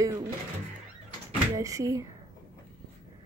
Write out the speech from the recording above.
Ooh. You guys see?